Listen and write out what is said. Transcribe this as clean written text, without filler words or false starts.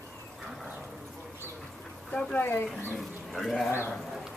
Dobra je.